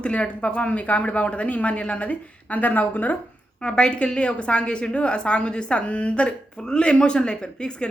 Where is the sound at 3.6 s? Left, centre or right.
Left.